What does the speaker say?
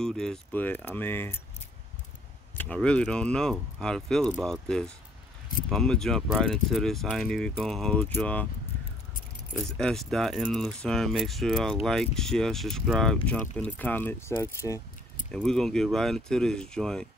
Do this, but I mean, I really don't know how to feel about this. But I'm gonna jump right into this. I ain't even gonna hold y'all. It's S. Dot in the Lucerne. Make sure y'all like, share, subscribe, jump in the comment section, and we're gonna get right into this joint.